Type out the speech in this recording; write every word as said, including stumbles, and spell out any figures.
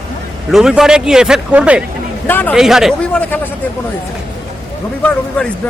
রবিবারে কি এফেক্ট করবে? না না। এই হারে? রবিবারে খেলার সাথে এর কোনো effect নেই। রবিবার রবিবার ইস্ট।